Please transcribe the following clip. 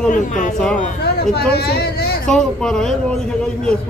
No me alcanzaba. Entonces, solo para él, no dije yo, y mi esposa.